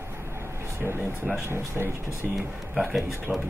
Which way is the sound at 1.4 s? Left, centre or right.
Right.